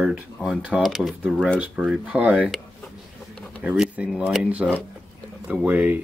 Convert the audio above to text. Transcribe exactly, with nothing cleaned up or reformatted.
On top of the Raspberry Pi, everything lines up the way.